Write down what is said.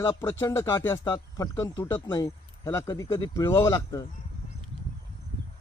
ह्याला प्रचंड काटे असतात, फटकन तुटत नाही. ह्याला कधी कधी पिळवावं लागतं.